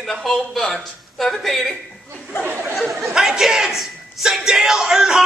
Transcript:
The whole bunch. Love you, Petey. Hey kids! Say Dale Earnhardt.